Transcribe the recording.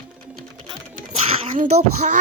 사랑도.